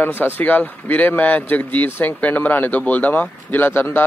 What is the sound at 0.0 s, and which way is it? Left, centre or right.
Speech, left.